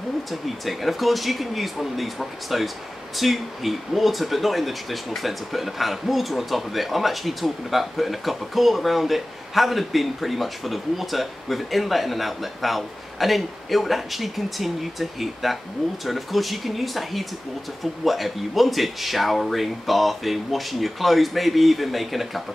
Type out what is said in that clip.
Water heating. And of course you can use one of these rocket stoves to heat water, but not in the traditional sense of putting a pan of water on top of it. I'm actually talking about putting a copper coil around it, having a bin pretty much full of water with an inlet and an outlet valve, and then it would actually continue to heat that water. And of course you can use that heated water for whatever you wanted: showering, bathing, washing your clothes, maybe even making a cup of